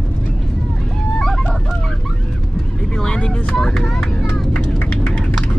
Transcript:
Maybe landing is harder.